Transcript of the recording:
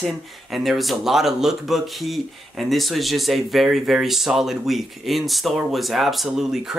And there was a lot of lookbook heat, and this was just a very, very solid week. In-store was absolutely crazy.